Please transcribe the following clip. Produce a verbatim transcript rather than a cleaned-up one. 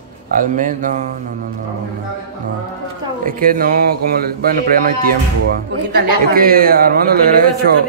Al menos, no, no, no, no, no, no. Es que no, como le, bueno, pero ya no hay tiempo. ¿Va? Es que Armando le hubiera hecho.